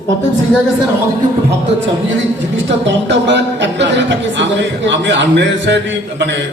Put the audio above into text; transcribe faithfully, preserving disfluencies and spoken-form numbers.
অতএব সেই জায়গায় স্যার আমাদেরকে একটু ভাবতে হচ্ছে, আপনি যদি জিনিসটার দামটা আমরা একটা জায়গায় থাকে সেই জায়গা থেকে আমি আমি আননেসেসারি মানে।